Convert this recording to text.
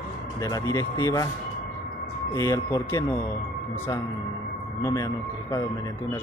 De la directiva, el por qué no me han notificado mediante una.